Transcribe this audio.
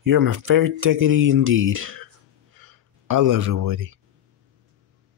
You're my favorite deputy indeed. I love you, Woody.